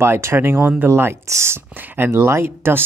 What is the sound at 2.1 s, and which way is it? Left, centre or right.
Speech, right.